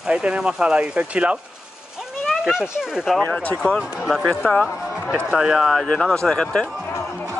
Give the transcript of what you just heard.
Ahí tenemos a la el Chill Out, que ese es el trabajo. Mira, chicos, la fiesta está ya llenándose de gente.